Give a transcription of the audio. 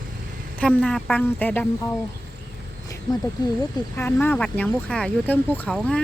ทำนาปังแต่ดำเบา เมื่อตะกี้ยายติกผ่านมาวัดหยังบุค่ะอยู่เทิงภูเขางา